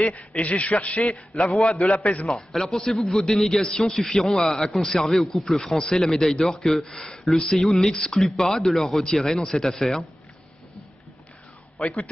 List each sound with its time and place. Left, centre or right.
0.4 s a man's voice: left
1.0 s a man's voice: centre
11.8 s speech: centre